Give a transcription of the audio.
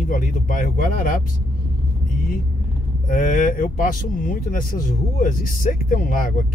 Ali do bairro Guararapes, e eu passo muito nessas ruas e sei que tem um lago aqui.